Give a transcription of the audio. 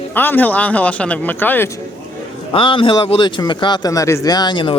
Ангела ще не вмикають. Ангела будуть вмикати на різдвяні.